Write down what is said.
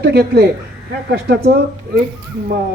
घेतले, ह्या कष्टाचं एक.